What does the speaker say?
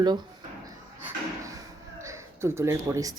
হলো তুলতুলের পরিস্থিতি।